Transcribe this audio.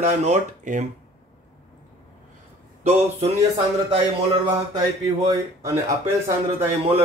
Not M. તો શૂન્ય સાંદ્રતા એ મોલર વાહકતા આપી હોય અને આપેલ સાંદ્રતા એ મોલર.